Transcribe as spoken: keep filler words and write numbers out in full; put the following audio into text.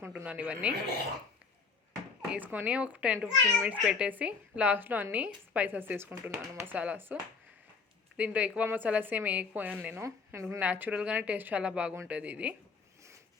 వేసుకుంటున్నాను. ఇవన్నీ వేసుకొని ఒక ten to fifteen minutes పెట్టేసి లాస్ట్లో అన్నీ స్పైసెస్ వేసుకుంటున్నాను, మసాలాస్. దీంట్లో ఎక్కువ మసాలాస్ ఏమి వేయకపోయాను నేను, ఎందుకంటే న్యాచురల్గానే టేస్ట్ చాలా బాగుంటుంది ఇది.